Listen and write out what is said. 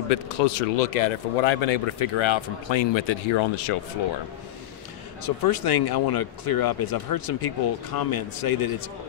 Bit closer look at it from what I've been able to figure out from playing with it here on the show floor. So first thing I want to clear up is I've heard some people comment and say that it's